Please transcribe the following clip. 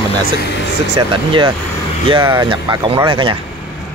Mình sức xe tỉnh với nhập ba công đó đây cả nhà.